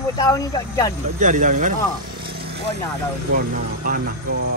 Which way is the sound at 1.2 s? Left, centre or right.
Right.